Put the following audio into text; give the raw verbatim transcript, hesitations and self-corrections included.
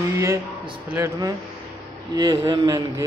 हुई है इस फ्लैट में। ये है मेन गेट।